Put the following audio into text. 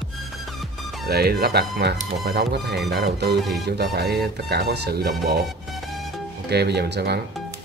Để lắp đặt mà một hệ thống khách hàng đã đầu tư thì chúng ta phải tất cả có sự đồng bộ. Ok, bây giờ mình sẽ bắn.